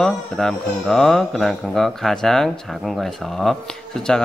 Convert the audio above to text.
그 다음 큰 거, 그 다음 큰 거, 가장 작은 거에서 숫자가.